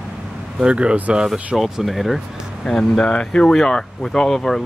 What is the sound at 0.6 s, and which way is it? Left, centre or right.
Speech, right.